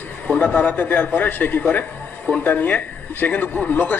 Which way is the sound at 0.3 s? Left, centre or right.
Left.